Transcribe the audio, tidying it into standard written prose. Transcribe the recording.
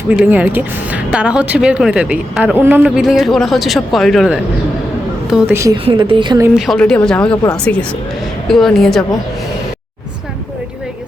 বিল্ডিংয়ে আর কি, তারা হচ্ছে বেলকনিতে দিই, আর অন্যান্য বিল্ডিংয়ে ওরা হচ্ছে সব করিডোরে দেয়। তো দেখি মিলে দিই। এখানে অলরেডি আমার জামা কাপড় আছে কিছু, এগুলো নিয়ে যাবো। স্নান করে রেডি হয়ে গেছি।